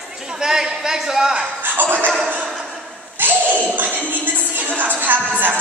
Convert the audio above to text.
Gee, thanks a lot. Oh my God. Babe, I didn't even see you. That's what happens after.